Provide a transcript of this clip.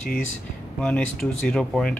Is 1:0.